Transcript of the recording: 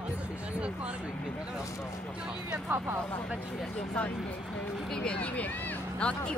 就医院泡泡，我们去一个月一月，然后。